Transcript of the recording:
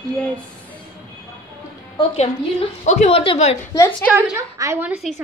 Yes. Okay. You know. Okay, whatever. Let's start. You know, I want to say something.